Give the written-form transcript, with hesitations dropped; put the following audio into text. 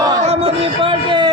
Aam Aadmi party.